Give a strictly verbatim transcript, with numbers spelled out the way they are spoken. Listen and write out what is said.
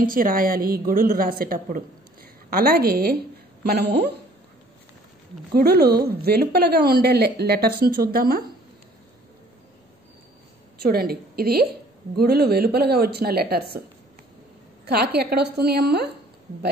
నుంచి రాయాలి ఈ గుడులు రాసేటప్పుడు. అలాగే మనము గుడులు వెలుపలగా ఉండే లెటర్స్ని చూద్దామా? చూడండి, ఇది గుడులు వెలుపలగా వచ్చిన లెటర్స్. కాకి ఎక్కడ వస్తుంది అమ్మా?